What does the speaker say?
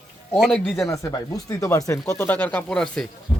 অনেক ডিজাইন আছে ভাই, বুঝতেই তো পারছেন কত টাকার কাপড় আছে।